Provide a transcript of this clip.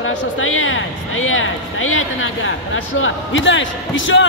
Хорошо, стоять, стоять, стоять на ногах. Хорошо. И дальше. Еще.